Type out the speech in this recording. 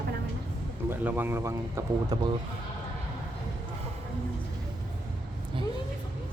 ระวังระวังตะปูตะเบอ